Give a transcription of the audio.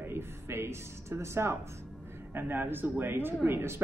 Face to the south. And that is the way to greet.